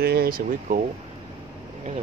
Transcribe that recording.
Switch cũ.